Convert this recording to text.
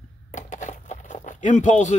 Impulse.